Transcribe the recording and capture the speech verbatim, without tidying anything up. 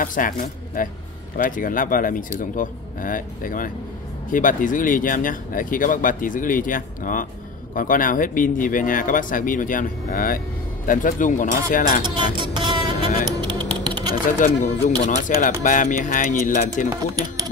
Lắp sạc nữa. Đây, các bác chỉ cần lắp vào là mình sử dụng thôi. Đấy, đây các bác này. Khi bật thì giữ lì cho em nhá. Đấy, khi các bác bật thì giữ lì cho em. Đó. Còn con nào hết pin thì về nhà các bác sạc pin vào cho em này. Đấy. Tần suất rung của nó sẽ là đấy. Đấy. Tần suất rung của rung của nó sẽ là ba mươi hai nghìn lần trên một phút nhé.